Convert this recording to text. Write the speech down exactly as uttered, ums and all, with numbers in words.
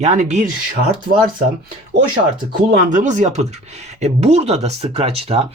Yani bir şart varsa o şartı kullandığımız yapıdır. E burada da Scratch'ta.